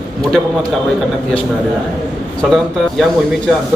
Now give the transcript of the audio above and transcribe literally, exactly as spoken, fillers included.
मोठ्या प्रमाणात कारवाई करण्यात यश मिळालेलं आहे. साधारणतः या मोहिमेच्या अंतर्गत.